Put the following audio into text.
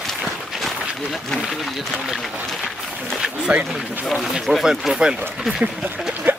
Side నుంచి. Profile రా.